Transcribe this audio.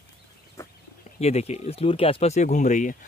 ये देखिए, इस लूर के आसपास ये घूम रही है।